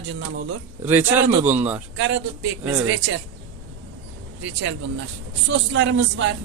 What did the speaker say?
Ağacından olur. Reçel mi bunlar? Karadut pekmezi, Evet. reçel. Reçel bunlar. Soslarımız var.